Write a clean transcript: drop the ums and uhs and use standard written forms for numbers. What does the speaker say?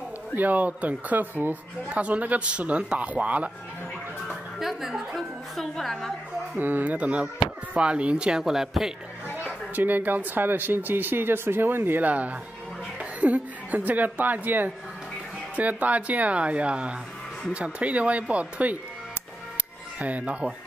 要等客服，他说那个齿轮打滑了。要等客服送过来吗？嗯，要等他发零件过来配。今天刚拆的新机器就出现问题了，这个大件啊呀，你想退的话也不好退。哎，恼火。